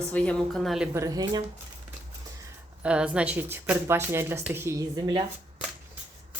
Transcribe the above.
Своєму каналі Берегиня. Значить, передбачення для стихії Земля.